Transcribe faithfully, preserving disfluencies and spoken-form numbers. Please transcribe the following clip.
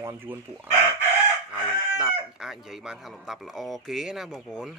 ន់យួនពួកអាលំដាប់អាចនិយាយបានថាលំដាប់ល្អគេណាបងប្អូន។